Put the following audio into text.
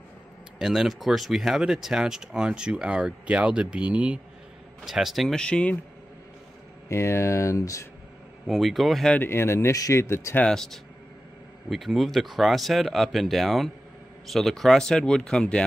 And then of course we have it attached onto our Galdabini testing machine. And when we go ahead and initiate the test, we can move the crosshead up and down. So the crosshead would come down.